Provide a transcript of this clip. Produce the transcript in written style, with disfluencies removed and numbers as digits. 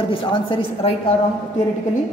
This answer is right or wrong theoretically.